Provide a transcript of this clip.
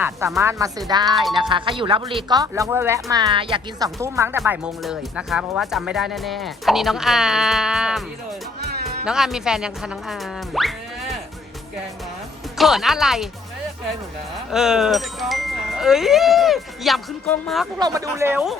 สามารถมาซื้อได้นะคะใครอยู่ราชบุรีก็ลองแวะๆมาอยากกิน2 ทุ่มมั้งแต่บ่ายโมงเลยนะคะ เพราะว่าจำไม่ได้แน่ๆ อันนี้น้องอาร์ม น้องอาร์มมีแฟนยังคะน้องอาร์ม แกงนะ เขินอะไร แม่อย่าแกล้งหนูนะ เออ เอ้ยยำขึ้นกล้องมากพวกเรามาดูเร็ว